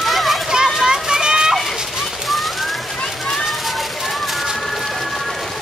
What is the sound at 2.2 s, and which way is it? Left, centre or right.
Bird, centre.